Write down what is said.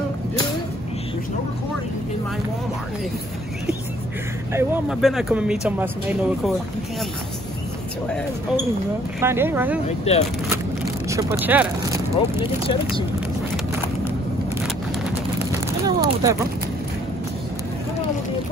Yeah. There's no recording in my Walmart. Hey, Walmart better not come at me talking about some ain't no recording. Fucking cameras. Get your ass over, bro. 98 right here. Right there. Triple cheddar. Broke nigga cheddar cheese. Ain't nothing wrong with that, bro.